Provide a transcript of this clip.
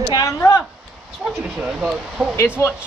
Camera! It's watching the show, but it's watching.